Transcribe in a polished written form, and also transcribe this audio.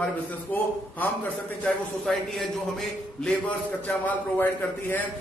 हमारे बिजनेस को हार्म कर सकते हैं, चाहे वो सोसाइटी है जो हमें लेबर्स, कच्चा माल प्रोवाइड करती है।